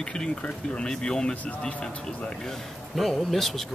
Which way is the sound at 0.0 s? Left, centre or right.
Centre.